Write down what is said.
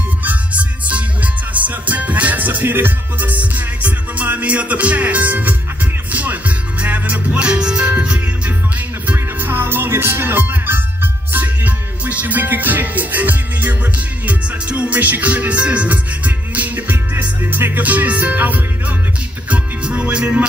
Since we went our separate paths, I've hit a couple of snags that remind me of the past. I can't front, I'm having a blast, but damned if I ain't afraid of how long it's gonna last. Sitting here wishing we could kick it. Give me your opinions, I do miss your criticisms. Didn't mean to be distant, take a visit. I wait up and keep the coffee brewing in my